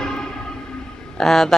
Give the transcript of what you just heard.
Và.